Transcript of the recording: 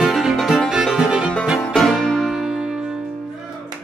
(no speech)